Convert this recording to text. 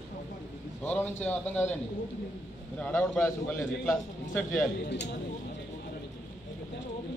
దూరం నుంచి ఏం అర్థం కాదండి, మీరు హడావుడి పడాల్సిన పని లేదు. ఇట్లా ఇన్సర్ట్ చేయాలి.